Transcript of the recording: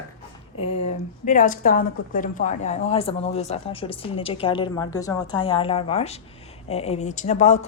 Birazcık dağınıklıklarım var. Yani o her zaman oluyor zaten. Şöyle silinecek yerlerim var. Gözüme batan yerler var evin içinde. Balkon.